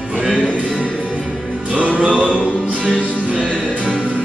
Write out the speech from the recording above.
Where the roses never.